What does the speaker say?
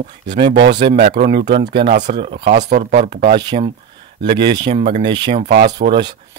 इसमें बहुत से मैक्रोन्यूट्रिएंट के अनासर, ख़ास तौर पर पोटाशियम, लगेशियम, मैग्नीशियम, फास्फोरस।